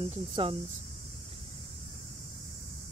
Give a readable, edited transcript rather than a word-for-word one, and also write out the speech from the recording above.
And Sons.